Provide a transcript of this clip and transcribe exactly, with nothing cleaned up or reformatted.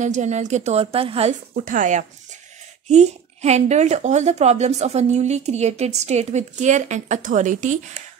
General के तौर पर हल्फ उठाया। He handled all the problems of a newly created state with care and authority.